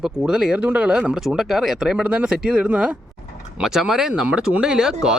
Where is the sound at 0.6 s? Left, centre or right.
Right.